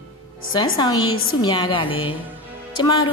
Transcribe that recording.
စွမ်းဆောင်ရည်ဆုများကလည်း ကျမတို့။